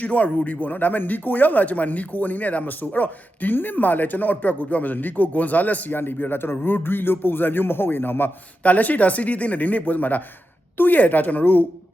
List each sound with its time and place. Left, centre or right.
0.0 s speech: left
6.0 s a man's voice: left
8.6 s speech: left